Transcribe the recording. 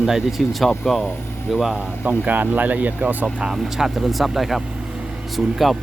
ใดที่ชื่นชอบก็หรือว่าต้องการรายละเอียดก็สอบถามชาติเจริญทรัพย์ได้ครับ